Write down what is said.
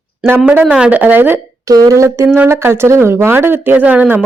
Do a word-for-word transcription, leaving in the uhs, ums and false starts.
നമ്മുടെ നാട്, അതായത് കേരളത്തിൽ നിന്നുള്ള കൾച്ചറിൽ ഒരുപാട് വ്യത്യാസമാണ്.